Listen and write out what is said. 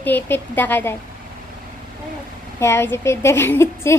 পেট দেখায় দেয়। হ্যাঁ, ওই যে পেট দেখা দিচ্ছে।